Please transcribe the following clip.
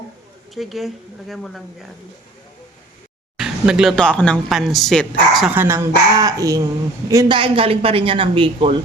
Sige, lagay mo lang dyan. Nagluto ako ng pansit at saka ng daing. Yung daing galing pa rin yan ng Bicol.